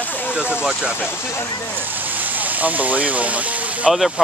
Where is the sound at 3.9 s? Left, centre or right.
Centre.